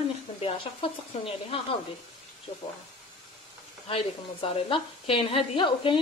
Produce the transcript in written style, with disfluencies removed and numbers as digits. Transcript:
نخدم بها، chaque fois تسقسوني عليها. هاولي شوفوها، هاي ليك الموتزاريلا، كاين هادية وكاين.